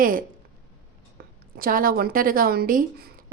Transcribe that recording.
చాలా ఒంటరిగా ఉండి.